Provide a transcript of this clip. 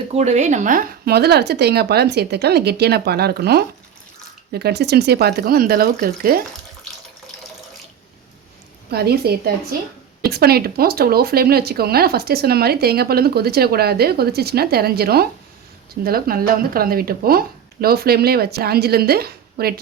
கூடவே நம்ம முதல்ல அரைச்ச தேங்காய் பாலை சேர்த்துக்கலாம். இந்த கெட்டியான பாலாக இருக்கணும். இந்த கன்சிஸ்டன்சியை பார்த்துக்கோங்க, இந்த அளவுக்கு இருக்குது. இப்போ அதையும் சேர்த்தாச்சு. மிக்ஸ் பண்ணி விட்டுப்போம். ஸ்டவ் லோ ஃப்ளேமில் வச்சுக்கோங்க. நான் ஃபஸ்ட்டே சொன்ன மாதிரி தேங்காய் பால் வந்து கொதிச்சிடக்கூடாது, கொதிச்சிச்சுன்னா தெரிஞ்சிரும். இந்த அளவுக்கு நல்லா வந்து கலந்து விட்டுப்போம். லோ ஃப்ளேம்லேயே வச்சு 5லேருந்து ஒரு 8.